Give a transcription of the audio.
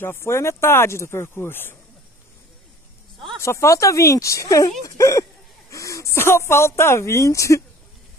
Já foi a metade do percurso. Só falta 20. Só falta 20.